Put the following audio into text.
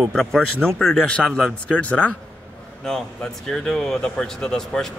Pra Porsche não perder a chave do lado esquerdo, será? Não, lado esquerdo da partida das Porsche.